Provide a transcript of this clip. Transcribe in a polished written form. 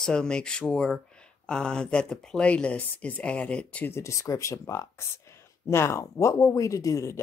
Also make sure that the playlist is added to the description box. Now, what were we to do today?